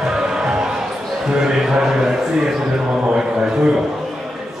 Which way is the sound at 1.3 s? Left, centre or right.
Centre.